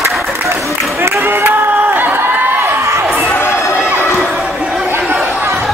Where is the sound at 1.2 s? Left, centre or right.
Right.